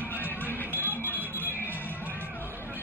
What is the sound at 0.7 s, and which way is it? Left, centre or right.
Smoke detector, right.